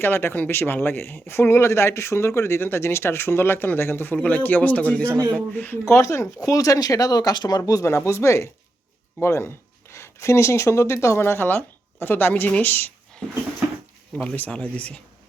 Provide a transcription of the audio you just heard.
কালারটা এখন বেশি ভালো লাগে। ফুলগুলো যদি আরেকটু সুন্দর করে দিতেন, তার জিনিসটা আরো সুন্দর লাগতো না? দেখেন তো ফুলগুলো কি অবস্থা করে দিয়েছেন আপনি। করছেন, খুলছেন, সেটা তো কাস্টমার বুঝবে না, বুঝবে বলেন? ফিনিশিং সুন্দর দিতে হবে না খালা? এত দামি জিনিস। ভালোই চালাই দিছি।